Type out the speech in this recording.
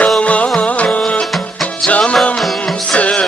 Canım.